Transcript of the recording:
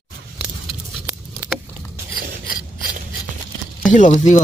ဟ့ၣ်လီၤပသံဂီၤ.